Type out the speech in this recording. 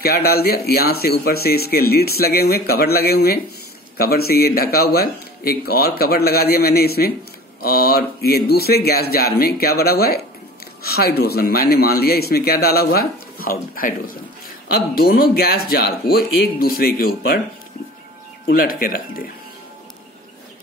क्या डाल दिया, यहां से ऊपर से इसके लीड्स लगे हुए, कवर लगे हुए हैं, कवर से ये ढका हुआ है, एक और कवर लगा दिया मैंने इसमें। और ये दूसरे गैस जार में क्या भरा हुआ है, हाइड्रोजन। मैंने मान लिया इसमें क्या डाला हुआ है, हाइड्रोजन। अब दोनों गैस जार को एक दूसरे के ऊपर उलट के रख दे।